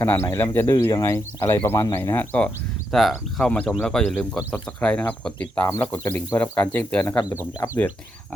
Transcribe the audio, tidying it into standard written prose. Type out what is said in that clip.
ขนาดไหนแล้วมันจะดื้อยังไงอะไรประมาณไหนนะฮะก็ถ้าเข้ามาชมแล้วก็อย่าลืมกด subscribe นะครับกดติดตามและกดกระดิ่งเพื่อรับการแจ้งเตือนนะครับเดี๋ยวผมจะอัปเดต